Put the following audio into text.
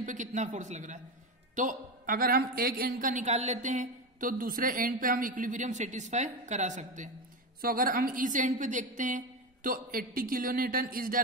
पे कितना फोर्स लग रहा है। तो अगर हम एक एंड का निकाल लेते हैं तो दूसरे एंड पे हम इक्विलिब्रियम सेटिस्फाई करा सकते हैं। सो अगर हम इस एंड पे देखते हैं तो 80 किलोन्यूटन इस।